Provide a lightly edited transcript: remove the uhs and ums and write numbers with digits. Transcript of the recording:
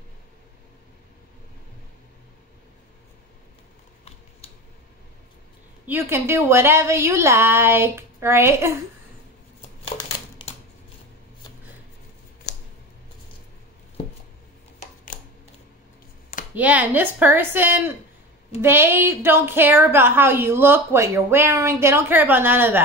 You can do whatever you like, right? Yeah, and this person, they don't care about how you look, what you're wearing. They don't care about none of that.